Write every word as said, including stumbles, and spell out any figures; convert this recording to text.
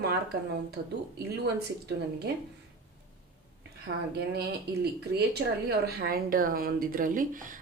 Mark ಅನ್ನುವಂಥದ್ದು ಇಲ್ಲೂ ಒಂದು ಸಿಕ್ತು ನನಗೆ. ಹಾಗೆಯೇ ಇಲ್ಲಿ ಕ್ರಿಯೇಚರಲ್ಲಿ ಅವ್ರ ಹ್ಯಾಂಡ್ ಒಂದು ಇದರಲ್ಲಿ.